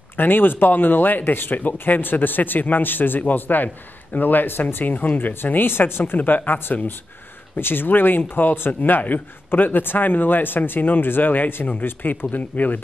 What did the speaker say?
And he was born in the Lake District, but came to the city of Manchester as it was then in the late 1700s. And he said something about atoms, which is really important now, but at the time in the late 1700s, early 1800s, people didn't really